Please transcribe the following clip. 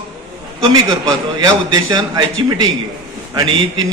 कमी करपाचो ह्या उद्देशान आयची मिटींग आनी ती.